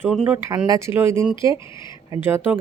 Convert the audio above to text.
প্রচণ্ড ঠান্ডা ছিল ওই দিনকে। আর যত